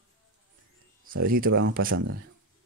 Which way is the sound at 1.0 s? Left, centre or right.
Right.